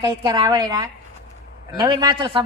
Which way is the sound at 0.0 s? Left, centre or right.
Centre.